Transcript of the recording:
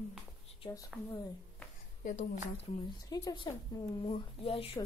Сейчас мы, я думаю, завтра мы встретимся. Ну, я еще.